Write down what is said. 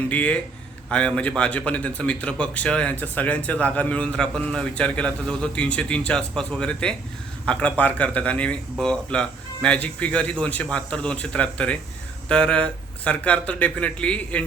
NDA म्हणजे भाजप आणि त्यांचा मित्रपक्ष यांच्या सगळ्यांच्या जागा मिळून जर आपण विचार केला तर जवळजवळ 303च्या आसपास वगैरे ते आकडा पार करतात आणि आपला मॅजिक फिगर ही 272, 273 आहे. तर सरकार तर डेफिनेटली.